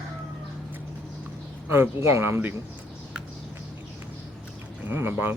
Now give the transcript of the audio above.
အဲပူကောင်းလားမသိဘူး။မပါ။